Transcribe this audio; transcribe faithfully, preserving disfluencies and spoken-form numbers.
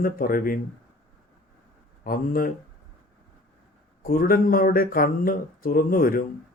പറവിൻ. അന്ന് കുരുടന്മാരുടെ കണ്ണ് തുറന്നുവരും.